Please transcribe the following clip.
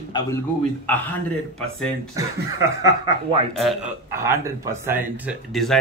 I will go with 100% White. 100% design.